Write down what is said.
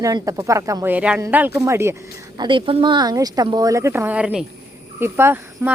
ഇപ്പൊ പറക്കാൻ പോയ രണ്ടാൾക്കും മടിയാ. അതിപ്പം മാങ്ങ ഇഷ്ടം പോലെ കിട്ടണ കാരണേ ഇപ്പം.